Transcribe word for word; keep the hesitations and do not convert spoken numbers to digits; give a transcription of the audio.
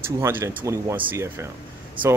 two hundred twenty-one C F M. So